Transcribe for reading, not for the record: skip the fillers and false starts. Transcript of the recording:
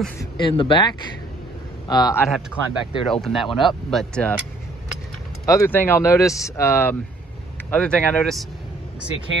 In the back, I'd have to climb back there to open that one up. But other thing I notice, you can see a